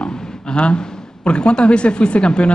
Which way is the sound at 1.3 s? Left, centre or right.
Left.